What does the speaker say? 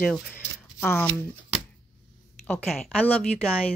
Do. Okay, I love you guys.